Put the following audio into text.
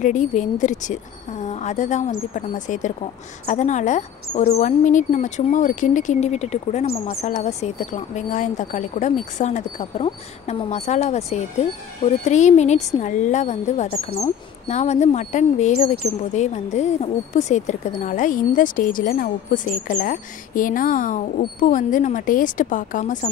Already வெந்துருச்சு. அதை தான் வந்து இப்போ நம்ம சேர்த்துருக்கோம். அதனால் ஒரு 1 மினிட் நம்ம சும்மா ஒரு கிண்டு கிண்டி விட்டுட்டு கூட நம்ம மசாலாவை சேர்த்துக்கலாம். வெங்காயம் தக்காளி கூட மிக்ஸ் ஆனதுக்கப்புறம் நம்ம மசாலாவை சேர்த்து ஒரு 3 மினிட்ஸ் நல்லா வந்து வதக்கணும். நான் வந்து மட்டன் வேக வைக்கும் போதே வந்து உப்பு சேர்த்துருக்கிறதுனால இந்த ஸ்டேஜில் நான் உப்பு சேர்க்கலை. ஏன்னா உப்பு வந்து நம்ம டேஸ்ட்டு பார்க்காம.